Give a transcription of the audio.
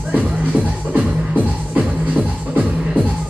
(no speech)